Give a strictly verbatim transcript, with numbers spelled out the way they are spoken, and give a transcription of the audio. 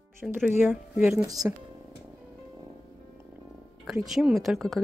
В общем, друзья, верновцы, кричим мы только когда.